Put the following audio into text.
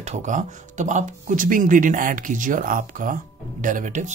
होगा तब आप कुछ भी इंग्रेडिएंट ऐड कीजिए और आपका डेरिवेटिव।